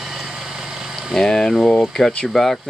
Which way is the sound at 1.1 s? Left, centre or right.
Centre.